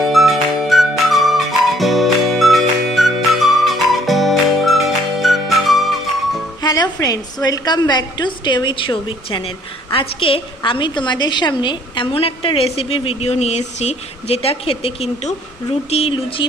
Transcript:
Hello friends, welcome back to stay with Souvik channel. আজকে আমি তোমাদের সামনে এমন একটা রেসিপি ভিডিও নিয়ে এসেছি যেটা খেতে কিন্তু রুটি, লুচি,